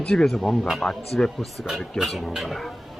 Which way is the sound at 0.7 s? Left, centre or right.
Centre.